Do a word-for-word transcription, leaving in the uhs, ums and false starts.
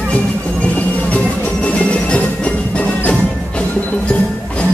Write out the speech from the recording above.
(no speech)